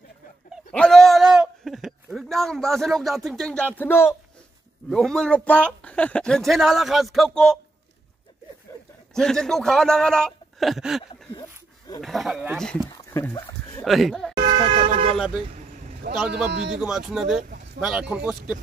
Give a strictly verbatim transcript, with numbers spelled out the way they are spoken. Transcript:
Hello, hello. Riknang basenok jating ting jatno. Nomul ropa. Chen chen hala khas khoko. Chen chen ko khana ngana. Oi. Kana dola be. Tal ba video ko machuna de. Bell icon ko skip.